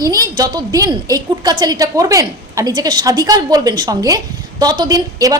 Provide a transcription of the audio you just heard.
ইনি যতদিন এই কুটকাচালিটা করবেন আর নিজেকে সাধিকা বলবেন সঙ্গে, ততদিন এবার।